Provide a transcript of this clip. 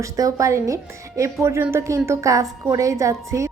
বসতেও পারিনি। এ পর্যন্ত কিন্তু কাজ করেই যাচ্ছি।